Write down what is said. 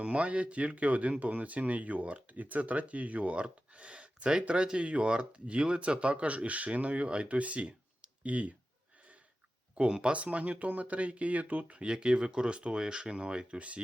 Має тільки один повноцінний UART, і це третій UART. Цей третій UART ділиться також із шиною I2C. І компас магнітометр, який є тут, який використовує шину I2C.